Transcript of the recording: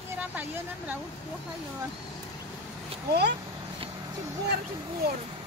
Nyiram payunan berau kuah ayo. Oh, cebur, cebur.